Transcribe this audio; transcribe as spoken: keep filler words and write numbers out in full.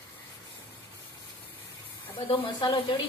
આ બધો મસાલો ચડી.